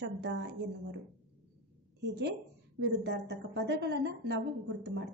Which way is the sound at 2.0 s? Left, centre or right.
Right.